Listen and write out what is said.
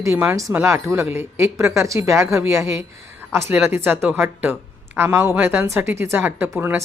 Demands मला आठवू लागले. एक प्रकारची बॅग हवी आहे असलेला तिचा तो हट्ट, आम्हा उभयतांसाठी तिचा हट्ट पुरवण्यासाठी.